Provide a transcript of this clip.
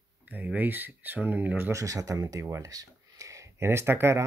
Ahí veis, son los dos exactamente iguales. En esta cara.